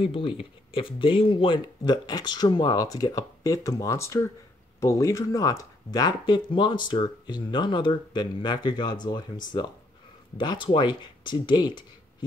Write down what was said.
Believe if they went the extra mile to get a fifth monster, believe it or not, that fifth monster is none other than Mechagodzilla himself. That's why, to date,